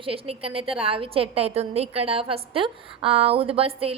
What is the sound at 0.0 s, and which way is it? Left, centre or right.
A woman's voice, right.